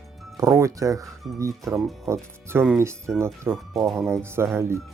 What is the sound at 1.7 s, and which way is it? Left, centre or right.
Speech, centre.